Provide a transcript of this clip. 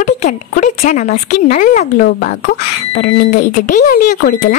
குடித்தா நம்ம ஸ்கின் நல்லா க்ளோ ஆகும். அப்புறம் நீங்கள் இது டெய்லியும் குடிக்கலாம்.